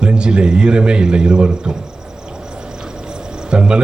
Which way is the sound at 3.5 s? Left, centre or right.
Right.